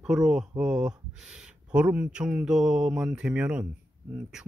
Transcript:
앞으로 보름 정도만 되면은.